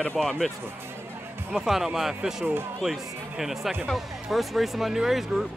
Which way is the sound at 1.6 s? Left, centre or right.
Centre.